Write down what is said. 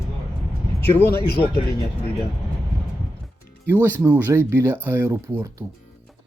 Червона і жовта лінія туди йде. І ось ми вже й біля аеропорту.